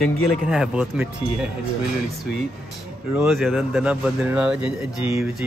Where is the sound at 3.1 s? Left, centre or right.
Centre.